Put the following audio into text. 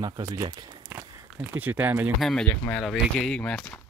Az ügyek. Egy kicsit elmegyünk, nem megyek ma el a végéig, mert